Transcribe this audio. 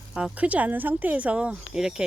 크지 않은 상태에서 이렇게.